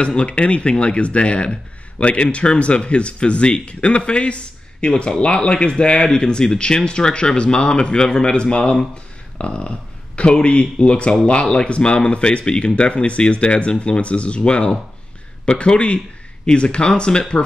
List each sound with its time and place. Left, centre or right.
0.0 s speech: left